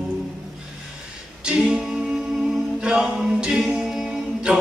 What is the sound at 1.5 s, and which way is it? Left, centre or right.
A capella, centre.